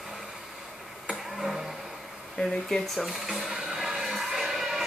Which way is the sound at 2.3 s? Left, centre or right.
Centre.